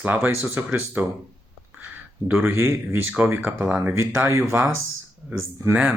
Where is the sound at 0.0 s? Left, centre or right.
Right.